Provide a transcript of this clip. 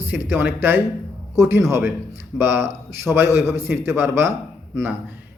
ছিঁড়তে অনেকটাই কঠিন হবে বা সবাই ওইভাবে ছিঁড়তে পারবা না।